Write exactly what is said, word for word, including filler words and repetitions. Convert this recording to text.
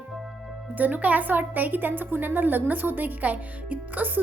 जणू काय असं वाटतंय की त्यांचं पुन्हा लग्नच होतंय की काय, इतकं.